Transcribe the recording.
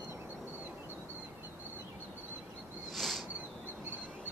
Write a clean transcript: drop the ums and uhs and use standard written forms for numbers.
(no speech)